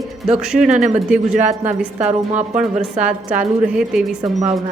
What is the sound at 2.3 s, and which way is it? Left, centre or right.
Speech, right.